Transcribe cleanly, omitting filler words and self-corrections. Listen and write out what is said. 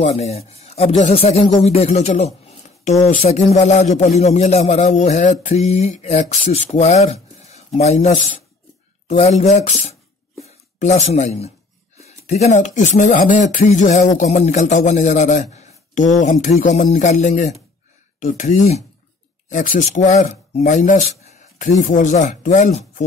आने हैं। अब जैसे सेकंड को भी देख लो, चलो, तो सेकंड वाला जो पॉलिनोमियल है हमारा वो है 3x² minus 12x plus 9, ठीक है ना। तो इसमें हमें 3 जो है वो कॉमन निकलता हुआ नजर आ रहा है, तो हम 3 कॉमन निकाल लेंगे। तो 3x² minus 3 4 12, 4।